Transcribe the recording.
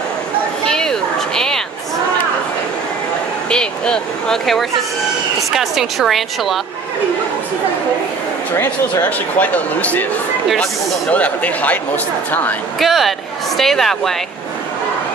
Huge ants. Big. Ugh. Okay, where's this disgusting tarantula? Tarantulas are actually quite elusive. A lot of people don't know that, but they hide most of the time. Good. Stay that way.